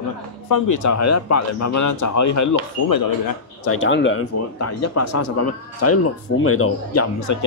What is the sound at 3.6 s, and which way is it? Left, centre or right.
Speech, left.